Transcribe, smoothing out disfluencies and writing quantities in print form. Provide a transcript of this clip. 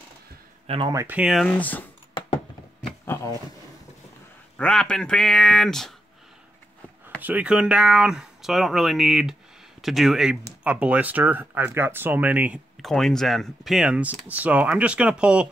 And all my pins. Uh-oh. Dropping pins! Suicune down. So I don't really need to do a blister. I've got so many coins and pins. So I'm just going to pull.